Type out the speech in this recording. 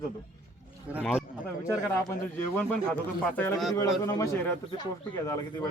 जातो. आता विचार करा, आपण जो जेवण पण खातो तो पचायला किती वेळ लागतो ना, मग शरीरात ते पौष्टिक आहे झाला किती वेळ.